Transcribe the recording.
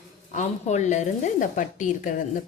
ஆம்ஹோல்ல இருந்து இந்த பட்டி இருக்கிற இந்த